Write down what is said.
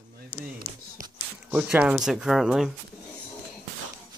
My veins. What time is it currently?